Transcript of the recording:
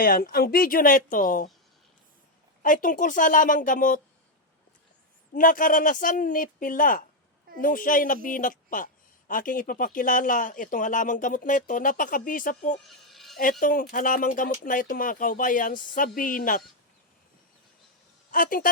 Ang video na ito ay tungkol sa halamang gamot na karanasan ni Pila nung siya'y nabinat pa. Aking ipapakilala itong halamang gamot na ito. Napakabisa po itong halamang gamot na ito, mga kaubayan, sa binat. Ating